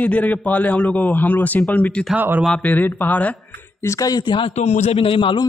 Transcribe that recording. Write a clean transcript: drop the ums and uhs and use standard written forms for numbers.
ही देर के पहले हम लोग सिंपल मिट्टी था और वहाँ पे रेड पहाड़ है। इसका इतिहास तो मुझे भी नहीं मालूम।